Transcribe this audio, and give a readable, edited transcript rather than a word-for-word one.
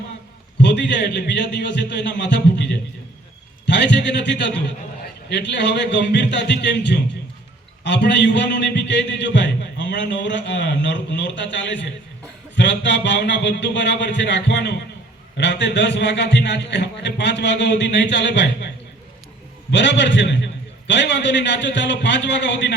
ખોદી જાય એટલે બીજા દિવસે તો એના માથા ફૂટી જાય. થાય છે કે નથી થતું? એટલે હવે ગંભીરતાથી કેમ છું, આપણા યુવાનોને બી કહી દેજો ભાઈ, હમણાં નોરતા ચાલે છે, શ્રદ્ધા ભાવના બધું બરાબર છે રાખવાનું. રાતે 10 વાગ્યાથી નાચ, 5 વાગ્યા સુધી નહીં ચાલે ભાઈ, બરાબર છે ને? કઈ વાંધો નહીં, નાચો ચાલો 5 વાગ્યા સુધી.